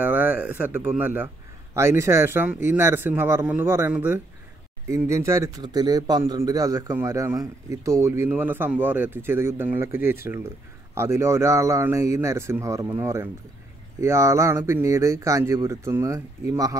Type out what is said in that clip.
വേറെ സെറ്റപ്പ് ഒന്നുമല്ല. അതിന് ശേഷം ഈ നരസിംഹവർമ്മ എന്ന് പറയുന്നത് ഇന്ത്യൻ ചരിത്രത്തിൽ 12 രാജാക്കന്മാരാണ് ഈ തോൽവി എന്ന് പറഞ്ഞ സംഭവം അറിയാത്ത ചെയ്ത യുദ്ധങ്ങളിലൊക്കെ ജയിച്ചിട്ടുള്ളത്. അതിലൊരാളാണ് ഈ നരസിംഹവർമ്മ എന്ന് പറയുന്നത്. ഇയാളാണ് പിന്നീട് കാഞ്ചീപുരത്തുനിന്ന് ഈ മഹാ